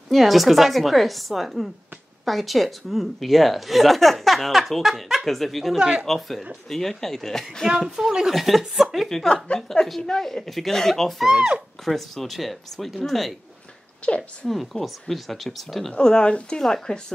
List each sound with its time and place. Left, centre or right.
0.1 s a woman's voice: centre
5.8 s speech: centre
6.0 s a woman's voice: centre
14.0 s a woman's voice: left
14.5 s a woman's voice: centre
15.9 s speech: centre